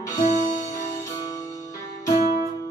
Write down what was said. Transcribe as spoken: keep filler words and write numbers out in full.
(no speech)